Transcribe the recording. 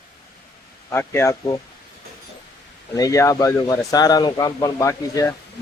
આખે આખું. અને આ બાજુ મારે સારાનું કામ પણ બાકી છે.